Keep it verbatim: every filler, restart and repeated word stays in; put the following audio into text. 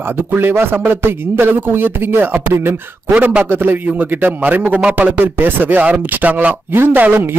அதுக்குள்ளேவா சம்பளத்தை இந்த அளவுக்கு உயர்த்துவீங்க அப்படின்னு கோடம்பாக்கத்துல இவங்க கிட்ட மறைமுகமா பல பேர் பேசவே ஆரம்பிச்சுட்டாங்களாம். இருந்தாலும்.